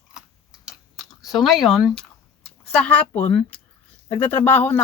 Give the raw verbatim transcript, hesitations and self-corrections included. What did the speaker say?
So ngayon, sa hapon, nagtatrabaho na.